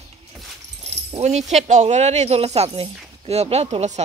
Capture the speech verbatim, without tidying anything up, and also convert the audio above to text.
วันนี้เช็ดออกแล้วนะนี่โทรศัพท์นี่ เกือบแล้วโทรศัพท์